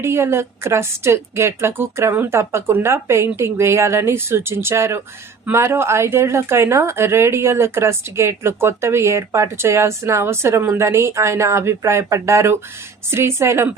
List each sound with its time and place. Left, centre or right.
0.0 s speech: right